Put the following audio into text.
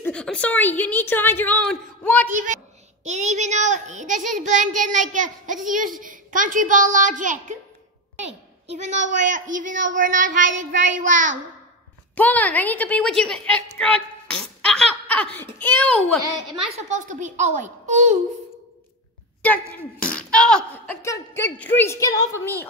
I'm sorry, you need to hide your own. What? Even though this is blended like let's use country ball logic. Hey, even though we're not hiding very well. Poland, I need to be with you. Ew! Am I supposed to be? Oh wait. Oof. Grease, get off of me!